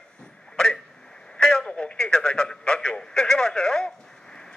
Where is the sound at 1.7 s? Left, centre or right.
Left.